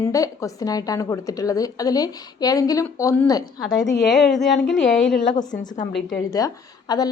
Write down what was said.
രണ്ട് ക്വസ്റ്റ്യനായിട്ടാണ് കൊടുത്തിട്ടുള്ളത്. അതിൽ ഏതെങ്കിലും ഒന്ന്, അതായത് എ എഴുതുകയാണെങ്കിൽ എയിലുള്ള ക്വസ്റ്റ്യൻസ് കംപ്ലീറ്റ് എഴുതുക. അതല്ല.